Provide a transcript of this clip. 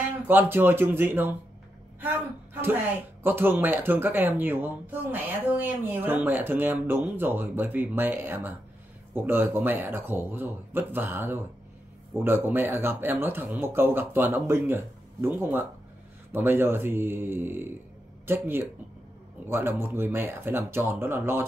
Có ăn chơi trưng dị không? Không, không hề. Có thương mẹ thương các em nhiều không? Thương mẹ thương em nhiều lắm. Thương mẹ thương em đúng rồi, bởi vì mẹ mà, cuộc đời của mẹ đã khổ rồi, vất vả rồi. Cuộc đời của mẹ gặp, em nói thẳng một câu, gặp toàn âm binh rồi, đúng không ạ? Mà bây giờ thì trách nhiệm gọi là một người mẹ phải làm tròn, đó là lo.